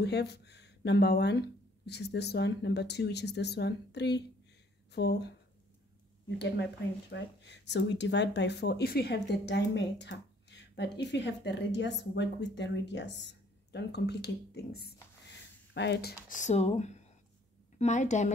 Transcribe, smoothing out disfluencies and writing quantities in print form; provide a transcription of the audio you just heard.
We have number 1, which is this one, number 2, which is this one, 3, 4. You get my point, right? So we divide by 4 if you have the diameter. But if you have the radius, work with the radius. Don't complicate things, right? So my diameter.